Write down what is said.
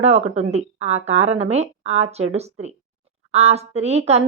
ఒకటి ఉంది. ఆ కారణమే ఆ చెడు స్త్రీ. ఆ స్త్రీ కన్ను.